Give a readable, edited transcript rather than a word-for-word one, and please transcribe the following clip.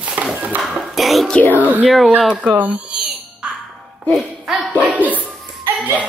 Thank you. You're welcome. I'm just.